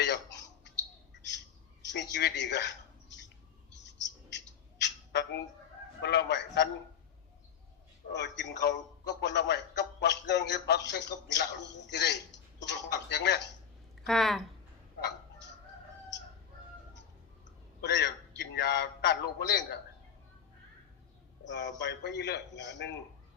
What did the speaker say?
อยากมีชีวิตดีก็ฉันผลไม้ ฉันกินข้าวกับผลไม้กับผักเครื่องเฮ็ดผักใส่กับนี่ละ ที่ได้สุขภาพแข็งแรง ค่ะ ผู้ใดอยากกินยาต้านโรคมะเร็งก็ใบผักอีเลิศละหนึ่ง